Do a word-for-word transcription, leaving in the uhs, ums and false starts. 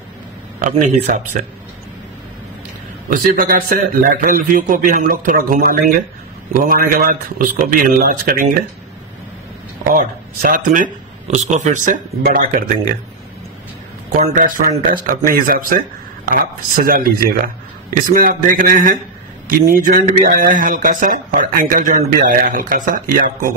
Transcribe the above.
अपने हिसाब से। उसी प्रकार से लैटरल व्यू को भी हम लोग थोड़ा घुमा लेंगे। घुमाने के बाद उसको भी एनलार्ज करेंगे और साथ में उसको फिर से बड़ा कर देंगे। कॉन्ट्रास्ट वॉन्ट्रास्ट अपने हिसाब से आप सजा लीजिएगा। इसमें आप देख रहे हैं कि नी जॉइंट भी आया है हल्का सा और एंकल जॉइंट भी आया है हल्का सा। ये आपको।